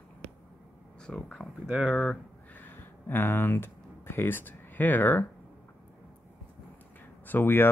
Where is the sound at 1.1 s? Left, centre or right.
Centre.